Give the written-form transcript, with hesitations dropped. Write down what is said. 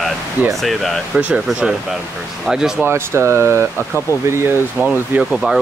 Yeah. I'll say that. For sure, for sure. It's not bad in person. I just watched a couple videos. One was Vehicle Viral.